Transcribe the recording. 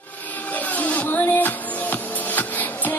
If you want it.